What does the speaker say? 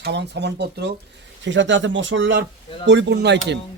সামানপত্র, সেই সাথে আছে মশলার পরিপূর্ণ আইটেম।